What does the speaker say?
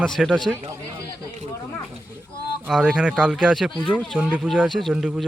Set আছে। আর এখানে কালকে আছে পুজো, চণ্ডী পুজো আছে, চণ্ডী পুজো।